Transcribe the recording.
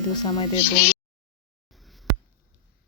दिवसामध्ये दोन.